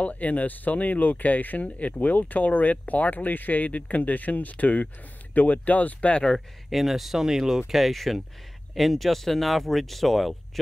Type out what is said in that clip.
In a sunny location. It will tolerate partly shaded conditions too, though it does better in a sunny location in just an average soil.